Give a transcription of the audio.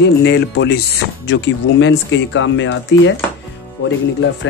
Nail polish जो कि women's के काम में आती है। और एक निकला।